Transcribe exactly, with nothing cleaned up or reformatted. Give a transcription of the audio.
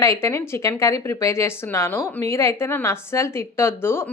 అయితే నేను chicken curry prepare చేస్తున్నాను. మీరైతే నన్ను అస్సలు తిట్టొద్దు.